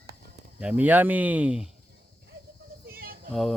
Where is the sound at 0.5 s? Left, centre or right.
Centre.